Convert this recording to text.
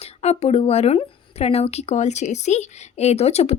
అప్పుడు వరుణ్ ప్రణవ్కి కాల్ చేసి ఏదో చెబుతాడు.